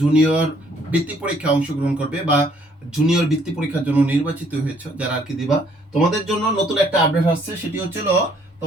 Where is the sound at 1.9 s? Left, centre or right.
Centre.